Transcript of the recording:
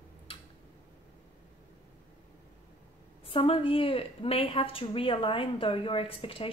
Some of you may have to realign, though, your expectations.